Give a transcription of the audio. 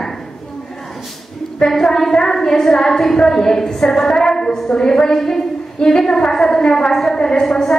Pentru a intra în miezul altui proiect, Sărbătoarea Gustului, vă invit în fața dumneavoastră pe responsabil.